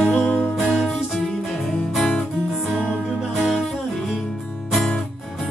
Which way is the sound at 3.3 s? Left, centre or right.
Centre.